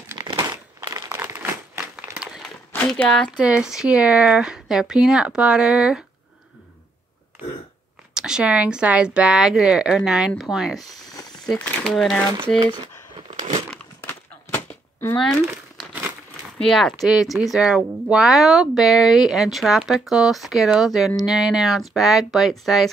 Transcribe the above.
We got this here. They're peanut butter sharing size bag. They're 9.6 fluid ounces. One. We got these. These are wild berry and tropical Skittles. They're 9-ounce bag, bite-sized.